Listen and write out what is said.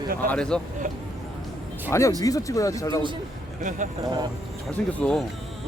아, 아래서? 아니야, 위에서 찍어야지 잘 나오지. 아, 잘생겼어.